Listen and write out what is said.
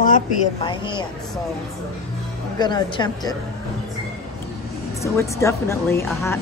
Floppy in my hand, so I'm gonna attempt it. So it's definitely a hot